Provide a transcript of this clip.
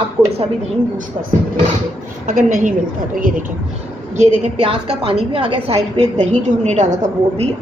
आप कोई सा भी दही यूज़ कर सकते हो अगर नहीं मिलता तो। ये देखें प्याज का पानी भी आ गया साइड पे, दही जो हमने डाला था वो भी।